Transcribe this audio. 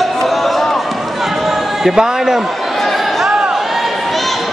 Get behind him.